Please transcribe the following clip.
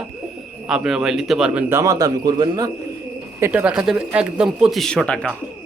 আপনারা ভাই নিতে পারবেন, দামাদামি করবেন না। এটা রাখা যাবে একদম 2500 টাকা।